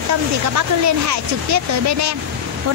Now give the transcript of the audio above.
Tâm thì các bác cứ liên hệ trực tiếp tới bên em.